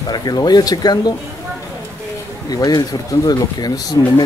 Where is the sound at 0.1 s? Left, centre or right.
Left.